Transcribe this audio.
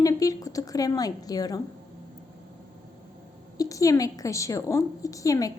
Bir kutu krema ekliyorum. 2 yemek kaşığı un, 2 yemek